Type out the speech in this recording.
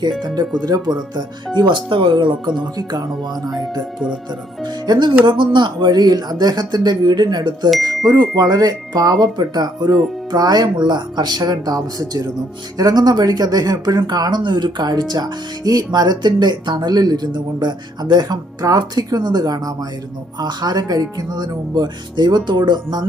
തന്റെ കുതിരപ്പുറത്ത് ഈ വസ്തുവകകളൊക്കെ നോക്കിക്കാണുവാനായിട്ട് പുറത്തിറങ്ങും. എന്ന് ഇറങ്ങുന്ന വഴിയിൽ അദ്ദേഹത്തിന്റെ വീടിനടുത്ത് ഒരു വളരെ പാവപ്പെട്ട ഒരു പ്രായമുള്ള കർഷകൻ താമസിച്ചിരുന്നു. ഇറങ്ങുന്ന വഴിക്ക് അദ്ദേഹം എപ്പോഴും കാണുന്ന ഒരു കാഴ്ച, ഈ മരത്തിന്റെ തണലിലിരുന്നു കൊണ്ട് അദ്ദേഹം പ്രാർത്ഥിക്കുന്നത് കാണാമായിരുന്നു. ആഹാരം കഴിക്കുന്നതിന് മുമ്പ് ദൈവത്തോട് നന്ദി.